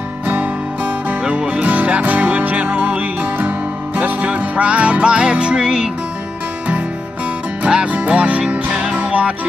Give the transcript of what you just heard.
There was a statue of General Lee that stood proud by a tree as Washington watched.